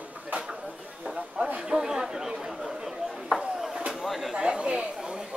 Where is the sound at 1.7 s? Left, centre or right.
Centre.